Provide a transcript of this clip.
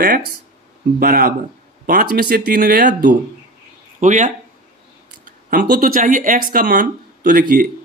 X बराबर 5 में से 3 गया 2 हो गया। हमको तो चाहिए x का मान, तो देखिए।